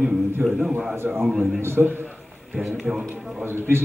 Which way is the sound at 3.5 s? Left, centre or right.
Right.